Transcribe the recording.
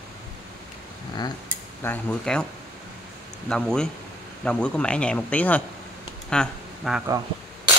Đó, đây mũi kéo, đầu mũi của mẻ nhẹ một tí thôi ha, ba con.